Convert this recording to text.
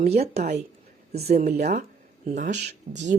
Пам'ятай, земля – наш дім.